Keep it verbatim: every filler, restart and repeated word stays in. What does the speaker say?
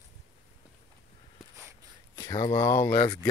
Come on, let's go.